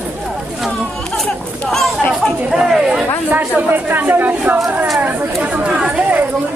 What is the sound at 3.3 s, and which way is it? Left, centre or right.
Speech, right.